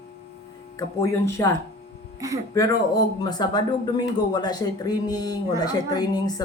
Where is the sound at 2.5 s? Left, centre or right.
Centre.